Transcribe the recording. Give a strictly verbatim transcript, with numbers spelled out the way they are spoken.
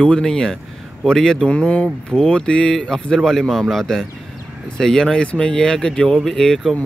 नहीं है और ये दोनों बहुत ही अफजल वाले मामलात हैं, सही है ना। इसमें यह है कि जो भी एक।